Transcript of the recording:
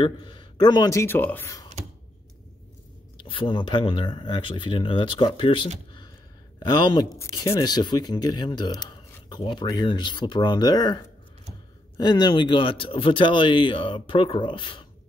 German Titov. Former Penguin there, actually, if you didn't know that. Scott Pearson. Al MacInnis, if we can get him to cooperate here and just flip around there. And then we got Vitaly Prokhorov.